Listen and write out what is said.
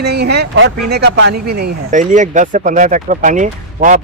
नहीं है और पीने का पानी भी नहीं है। डेली एक 10 से 15 ट्रैक्टर पानी वहाँ।